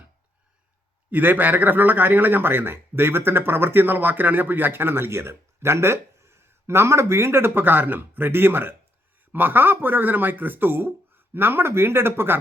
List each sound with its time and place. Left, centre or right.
1.1 s speech: right